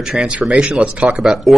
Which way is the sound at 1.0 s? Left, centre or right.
Centre.